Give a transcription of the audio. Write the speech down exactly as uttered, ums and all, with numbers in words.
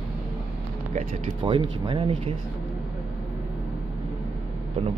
Nggak jadi poin gimana nih guys? Penumpang.